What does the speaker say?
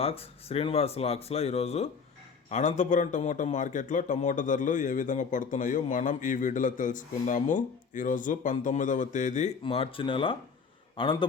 శ్రీనివాస్ లాక్స్లో ఈరోజు అనంతపురం టమోటా మార్కెట్లో టమోటా ధరలు ఏ విధంగా పడుతున్నాయో మనం ఈ వీడియోలో తెలుసుకుందాము. ఈరోజు 19వ తేదీ మార్చి నెల. అనంతపురం.